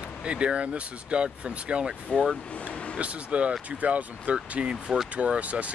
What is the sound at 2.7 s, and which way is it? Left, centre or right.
Vehicle, left.